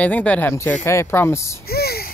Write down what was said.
Anything bad happened to you, okay? I promise.